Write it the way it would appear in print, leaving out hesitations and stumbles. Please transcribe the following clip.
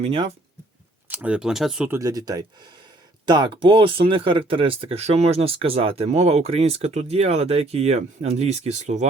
Міняв. Планшет суто для дітей. Так, по основних характеристиках, що можна сказати? Мова українська тут є, але деякі є англійські слова.